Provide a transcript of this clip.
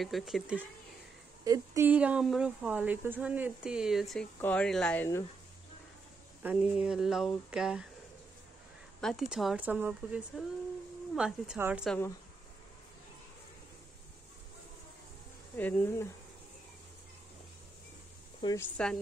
खेती यति राम्रो फलेको छ नि, यति। यो चाहिँ करेला हेर्नु, अनि यो लौका माथि छरसम्म पुगेछ, माथि छरसम्म हेर्नु न, खुर्सानी।